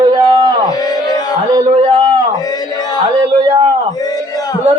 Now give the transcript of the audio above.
హల్లెలూయా, హల్లెలూయా.